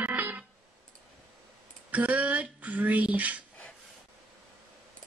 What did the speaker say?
Good grief.